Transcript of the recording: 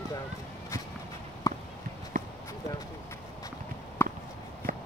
Bounces. Two bounces.